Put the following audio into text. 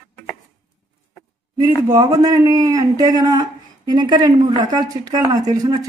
మీరు ఇది బాగుందని అంటే కనుక నేను ఇంకా 2-3 రకాల చిట్కాలు నాకు తెలిసిన.